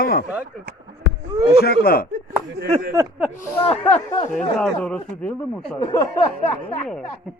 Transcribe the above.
Tamam. Uşaklar. Teyze az orası değil de muhtar. Öyle.